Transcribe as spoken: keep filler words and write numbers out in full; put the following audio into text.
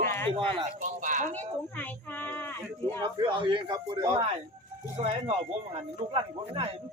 ที่ว่าล่ะ บ่มีถุงไห้ค่ะ ถุงครับคือเอาเองครับบ่ได้เอา ผู้สวยหน่อผมหันลูกหลานผมได้.